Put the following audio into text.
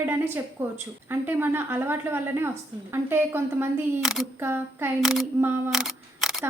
అనే చెప్పుకోవచ్చు. అంటే మన అలవాట్ల వల్లనే వస్తుంది. అంటే కొంతమంది ఈ గుట్కా, కైని, మావా,